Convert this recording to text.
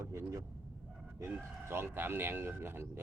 เห็นอยู่ เห็นสองสามแหนงอยู่ อยู่หั่น